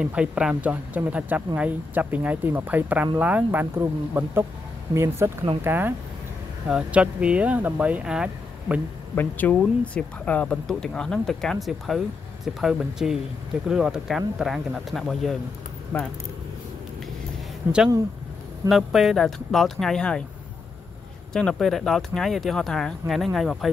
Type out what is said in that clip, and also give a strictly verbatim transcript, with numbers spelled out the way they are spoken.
ម្ភៃប្រាំចុះអញ្ចឹងមានថាចាប់ថ្ងៃចាប់ពីថ្ងៃទីម្ភៃប្រាំឡើងបានគ្រូបន្ទុកមានសិទ្ធិក្នុងការចុចវាដើម្បីអាចបញ្ជូនសៀវពិន្ទុទាំងអស់ហ្នឹងទៅកាន់សៀវភៅសៀវភៅបញ្ជីទៅឬក៏ទៅកាន់តារាងចំណាត់ថ្នាក់របស់យើងបាទអញ្ចឹងនៅពេលដែលដល់ថ្ងៃហើយអញ្ចឹងនៅពេលដែលដល់ថ្ងៃឧទាហរណ៍ថាថ្ងៃនេះថ្ងៃម្ភៃ។